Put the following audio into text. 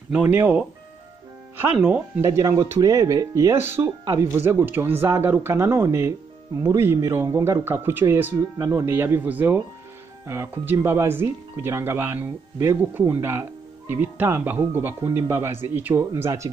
Noneho hano ndagira ngo turebe Yesu abivuze gutyo. Nzagaruka nanone muri iyi mirongo ngaruka ku cyo Yesu nanone yabivuzeho ku by'imbabazi, kugira ngo abantu be gukunda ibitambo ahubwo bakunda imbabazi. Icyo nzakigaruka.